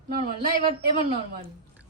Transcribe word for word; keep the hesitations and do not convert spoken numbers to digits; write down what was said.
Normal না, এবার এবার নর্মাল।